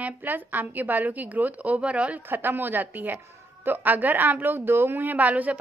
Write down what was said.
Plus आपके बालों की ग्रोथ ओवरऑल ख़त्म हो जाती है। तो अगर आप लोग दो मुँहे बालों से